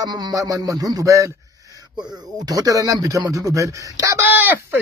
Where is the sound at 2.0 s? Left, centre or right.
Right.